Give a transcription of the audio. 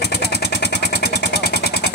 (no speech)